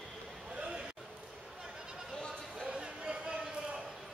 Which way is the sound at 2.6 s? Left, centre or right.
Right.